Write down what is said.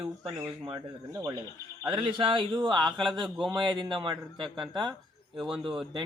ಉಪ್ಪನ್ನು ಯೂಸ್ ಮಾಡೋದ್ರಿಂದ ಒಳ್ಳೆಯದು. ಅದರಲ್ಲಿ ಸಹ ಇದು ಆಕಳದ ಗೋಮಯದಿಂದ ಮಾಡಿರ್ತಕ್ಕಂಥ ಒಂದು.